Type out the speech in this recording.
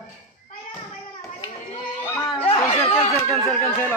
Cancel, cancel, cancel, cancel.